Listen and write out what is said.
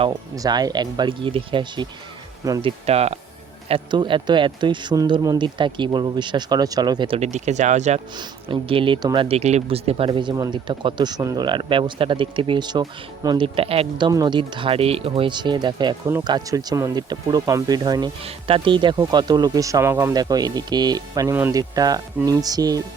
যায় একবার গিয়ে দেখে আসি মন্দিরটা। এত এত এতই সুন্দর মন্দিরটা, কি বলবো, বিশ্বাস করো। চলো ভেতরের দিকে যাওয়া যাক, গেলে তোমরা দেখলে বুঝতে পারবে যে মন্দিরটা কত সুন্দর। আর ব্যবস্থাটা দেখতে পেয়েছো, মন্দিরটা একদম নদীর ধারে হয়েছে। দেখো এখনও কাজ চলছে, মন্দিরটা পুরো কমপ্লিট হয়নি। তাতেই দেখো কত লোকের সমাগম। দেখো এদিকে মানে মন্দিরটা নিচে।